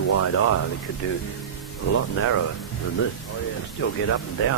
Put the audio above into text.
Wide aisle. He could do a lot narrower than this and still get up and down.